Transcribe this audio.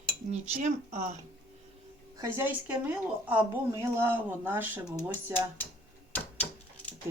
Нічим, а хазяйське мило або мила наше волосся.